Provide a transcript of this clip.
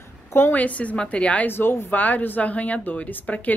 com esses materiais ou vários arranhadores para que